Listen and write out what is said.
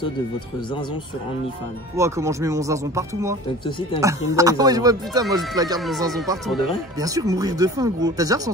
De votre zinzon sur OnlyFans. Ouah, comment je mets mon zinzon partout, moi. Donc toi aussi, t'es un Dream Boy. Ah ouais, putain, moi je placarde mon zinzon partout. Pour de vrai? Bien sûr, mourir de faim, gros. T'as déjà ressenti